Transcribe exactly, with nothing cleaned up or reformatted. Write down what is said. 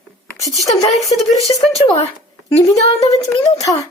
Przecież tamta lekcja dopiero się skończyła. Nie minęła nawet minuta.